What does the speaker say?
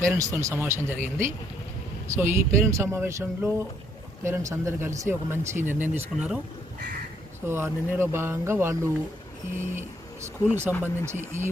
పేరెంట్స్తో సమావేశం జరిగింది. సో ఈ పేరెంట్స్ సమావేశంలో పేరెంట్స్ అందరు కలిసి ఒక మంచి నిర్ణయం తీసుకున్నారు. సో ఆ నిర్ణయంలో భాగంగా వాళ్ళు ఈ స్కూల్కి సంబంధించి ఈ